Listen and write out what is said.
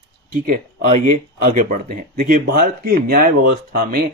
ठीक है, आइए आगे बढ़ते हैं। देखिए, भारत की न्याय व्यवस्था में